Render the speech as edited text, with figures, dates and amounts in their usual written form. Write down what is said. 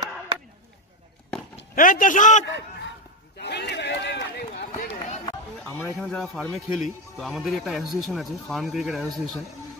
এই তো শট। আমরা এখানে যারা ফার্মে খেলি, তো আমাদের একটা অ্যাসোসিয়েশন আছে, farm cricket association.